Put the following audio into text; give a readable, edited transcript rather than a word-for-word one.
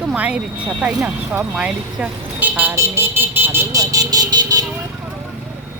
তো মায়ের ইচ্ছা, তাই না? সব মায়ের ইচ্ছা। আর মেয়ে খুব ভালোও আছে।